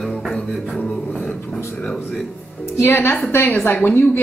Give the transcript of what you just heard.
Pulu said that was it. Yeah, and that's the thing is like when you